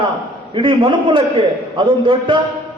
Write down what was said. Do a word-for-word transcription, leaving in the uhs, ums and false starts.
ಇಡೀ ಮನುಕುಲಕ್ಕೆ ಅದೊಂದು ದೊಡ್ಡ.